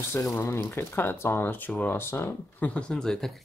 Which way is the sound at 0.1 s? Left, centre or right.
Left.